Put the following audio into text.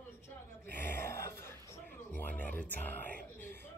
Ave, one at a time.